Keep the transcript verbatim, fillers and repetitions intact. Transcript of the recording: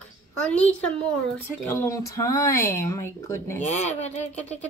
I need some more. Take a long time. My goodness. Yeah, but I gotta get.